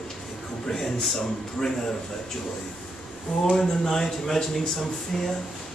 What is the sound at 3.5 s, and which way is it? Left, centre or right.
Speech, centre.